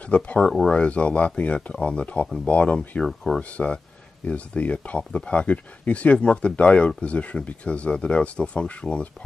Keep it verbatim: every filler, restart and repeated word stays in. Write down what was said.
To the part where I was uh, lapping it on the top and bottom. Here, of course, uh, is the uh, top of the package. You can see I've marked the diode position because uh, the diode's still functional on this part.